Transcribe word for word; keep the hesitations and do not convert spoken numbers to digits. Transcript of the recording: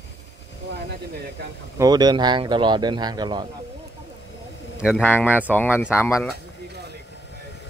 เพราะว่าน่าจะเหนื่อยจากการขับ โอ้เดินทางตลอดเดินทางตลอด เดินทางมาสองวันสามวันละ เมื่อกี้ก็เหล็กลงไป